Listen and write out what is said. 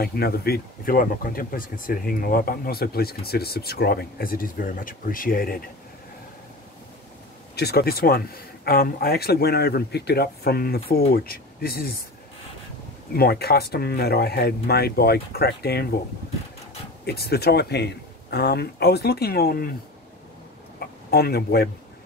Make another vid. If you like my content, please consider hitting the like button. Also, please consider subscribing, as it is very much appreciated. Just got this one. I actually went over and picked it up from the forge. This is my custom that I had made by Cracked Anvil. It's the Taipan. I was looking on the web.